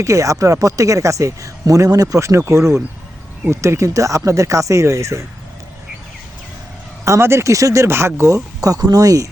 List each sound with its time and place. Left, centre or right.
0.0 s speech: right
7.0 s speech: right
8.6 s speech: right